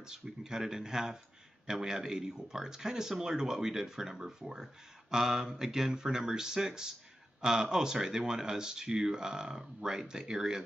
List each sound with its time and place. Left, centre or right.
0.0 s speech: centre